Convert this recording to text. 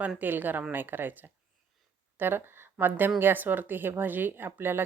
पण तेल गरम नाही करायचं. तर मध्यम गॅसवरती हे भजी आपल्याला.